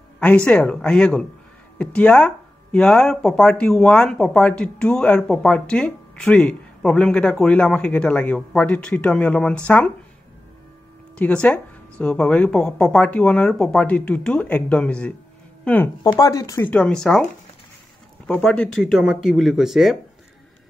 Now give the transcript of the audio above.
আহিছে আৰু আহিয়ে গ'ল। এতিয়া ইয়াৰ প্ৰপাৰ্টি 1, প্ৰপাৰ্টি 2 আৰু প্ৰপাৰ্টি 3 প্ৰব্লেমকেইটা কৰিলে আমাক সেইকেইটা লাগিব। প্ৰপাৰ্টি 3টো আমি অলপমান চাম, ঠিক আছে? চ' প্ৰপাৰ্টি 1 আৰু প্ৰপাৰ্টি 2টো একদম ইজি। প্ৰপাৰ্টি 3টো আমি চাওঁ। প্ৰপাৰ্টি 3টো আমাক কি বুলি কৈছে?